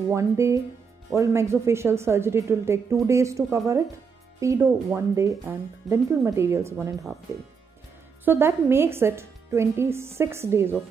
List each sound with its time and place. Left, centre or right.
0.1 s speech: centre
8.3 s speech: centre